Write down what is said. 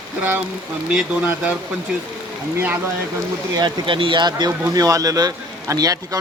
11 मे 2025 आणि मी आलो आहे गंगोत्री या ठिकाणी, या देवभूमीवर आलेलो आहे आणि या ठिकाणी.